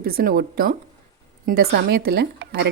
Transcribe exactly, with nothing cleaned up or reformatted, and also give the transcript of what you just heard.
பிசுன்னு ஒட்டும். இந்த சமயத்தில் அரை.